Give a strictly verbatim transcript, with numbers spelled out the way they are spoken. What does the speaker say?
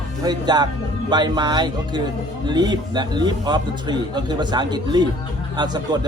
ผลิตจากใบไม้ก็คือ leaf นะ leaf of the tree ก็คือภาษาอังกฤษ leaf อ่ะสะกด.